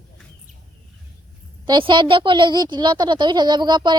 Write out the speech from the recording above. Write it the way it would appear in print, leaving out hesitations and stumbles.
তো সাইড দিয়ে করলে দুইটি লতা টতা উঠে যাবো গা, পরে।